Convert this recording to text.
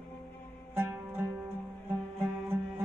(no speech)